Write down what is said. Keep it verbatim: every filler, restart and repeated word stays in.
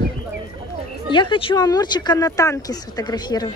Я хочу Амурчика на танке сфотографировать.